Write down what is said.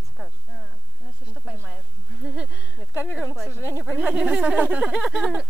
Скажешь. А, ну, если что, поймает. Нет, камеру он, к сожалению, поймать не успеет.